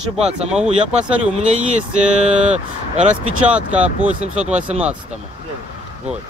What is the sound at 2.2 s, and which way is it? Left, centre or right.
Speech, right.